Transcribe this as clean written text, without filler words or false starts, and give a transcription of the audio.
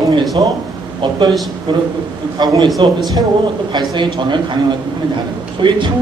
가공해서 어떤 그런 가공해서 어떤 새로운 어떤 발상의 전환을 가능하게 하느냐 하는 것. 소위.